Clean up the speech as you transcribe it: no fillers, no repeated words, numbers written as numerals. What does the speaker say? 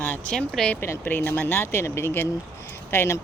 At syempre, pinag-pray naman natin na binigyan tayo ng